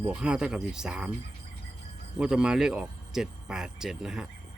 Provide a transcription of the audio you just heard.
บวก5เท่ากับ13งวดต่อมาเลขออก 787 นะฮะ